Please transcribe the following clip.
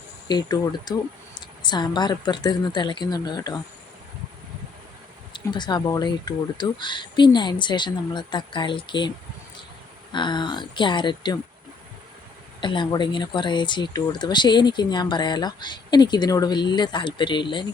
ഇട്ട് കൊടുത്തു. സാമ്പാർ ഇപ്പുറത്തിരുന്ന് തിളയ്ക്കുന്നുണ്ട് കേട്ടോ. അപ്പോൾ സബോള ഇട്ട് കൊടുത്തു. പിന്നെ അതിന് ശേഷം നമ്മൾ തക്കാളിക്കയും ക്യാരറ്റും എല്ലാം കൂടെ ഇങ്ങനെ കുറേശ്ശെ ഇട്ട് കൊടുത്തു. പക്ഷേ ഞാൻ പറയാമല്ലോ, എനിക്കിതിനോട് വലിയ താല്പര്യമില്ല.